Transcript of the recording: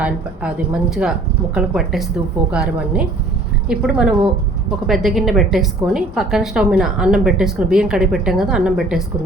అది మంచిగా ముక్కలకు పట్టేస్తుంది ఉప్పు కారం అన్నీ. ఇప్పుడు మనము ఒక పెద్ద గిన్నె పెట్టేసుకొని పక్కన స్టవ్ మీద అన్నం పెట్టేసుకుని, బియ్యం కడిగి పెట్టాం కదా, అన్నం పెట్టేసుకుందాం.